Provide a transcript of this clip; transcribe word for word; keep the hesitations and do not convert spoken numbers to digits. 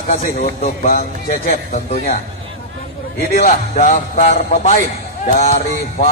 Kasih untuk Bang Cecep tentunya. Inilah daftar pemain dari.